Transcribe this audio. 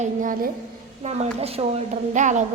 കഴിഞ്ഞാൽ നമ്മളുടെ ഷോൾഡറിന്റെ അളവ്.